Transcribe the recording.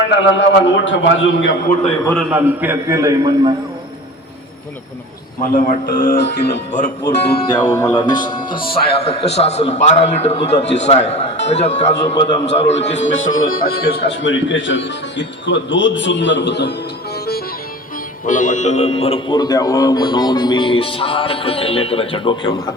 तोंडाला लावा आणि ओठ भाजून घ्या, पोटही भरण आणि पेलय म्हणणार. मला वाटतं तिनं भरपूर दूध द्यावं मला. नुसतं साय, आता कसं असेल 12 लिटर दुधाची साय, त्याच्यात काजू, बदाम, चारोळी, किसमिस सगळं, काश्मीर काश्मीरी केशर, इतकं दूध सुंदर होतं. मला वाटतं भरपूर द्यावं म्हणून मी सारखं त्या लेकराच्या डोक्यावरून हात.